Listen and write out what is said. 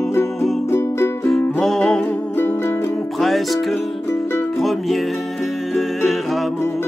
Mon presque premier amour.